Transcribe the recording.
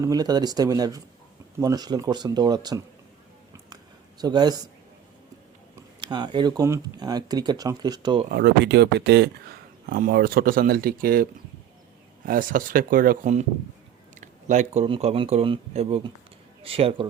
মিলে তাদের স্ট্যামিনার অনুশীলন করছেন, দৌড়াচ্ছেন। সো গাইস, এরকম ক্রিকেট সংশ্লিষ্ট আরও ভিডিও পেতে আমার ছোটো চ্যানেলটিকে সাবস্ক্রাইব করে রাখুন, লাইক করুন, কমেন্ট করুন এবং শেয়ার করুন।